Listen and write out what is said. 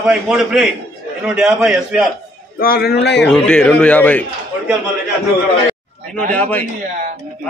3 free. 250 SVR. 250 250. 250.